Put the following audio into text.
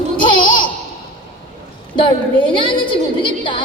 못해. 널 왜 낳았는지 모르겠다.